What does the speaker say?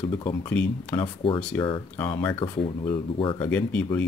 Will become clean, and of course your microphone will work again, people.